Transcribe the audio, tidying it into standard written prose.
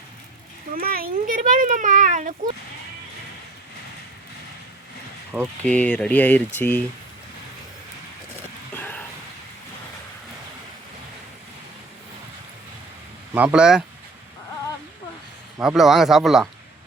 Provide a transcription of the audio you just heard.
மாமா இங்க இருப்பானு மாமா அந்த. ஓகே, ரெடி ஆயிருச்சு. மாப்பிள்ள, மாப்பிள்ள வாங்க சாப்பிட்லாம்.